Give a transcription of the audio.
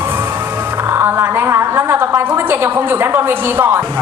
เอาล่ะนะคะลำดับต่อไปผู้มีเกียรติยังคงอยู่ด้านบนเวทีก่อน